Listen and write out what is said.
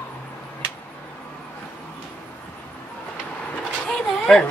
Hey there. Hey.